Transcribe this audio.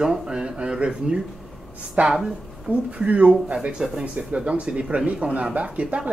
Ont un revenu stable ou plus haut avec ce principe-là. Donc, c'est les premiers qu'on embarque. Et par